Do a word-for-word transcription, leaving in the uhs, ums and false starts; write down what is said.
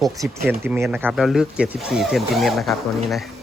หกสิบเซนติเมตรนะครับแล้วลึก เจ็ดสิบสี่เซนติเมตรนะครับตัวนี้นะ